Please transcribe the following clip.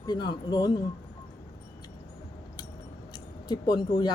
พี่น้องโลหนึ่ง ที่ปนทูย